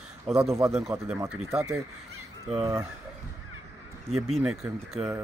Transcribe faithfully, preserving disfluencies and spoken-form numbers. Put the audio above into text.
Au dat dovadă încă o dată de maturitate. E bine când că